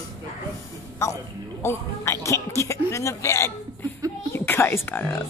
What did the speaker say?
Oh, I can't get in the bed. You guys gotta.